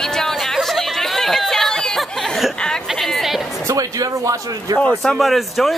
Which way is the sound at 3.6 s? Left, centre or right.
Right.